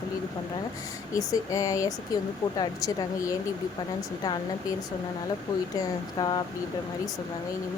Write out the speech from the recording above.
சொல்லி இது பண்ணுறாங்க. எசக்கி வந்து போட்டு அடிச்சிடுறாங்க. ஏன்டி இப்படி பண்ணேன்னு சொல்லிட்டு அண்ணன் பேர் சொன்னனால போயிட்டேன்க்கா அப்படின்ற மாதிரி சொல்கிறாங்க. இனிமேல்.